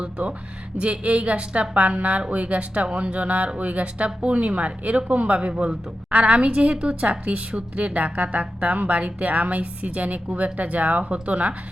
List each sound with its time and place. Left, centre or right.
0.0 s a woman's voice: right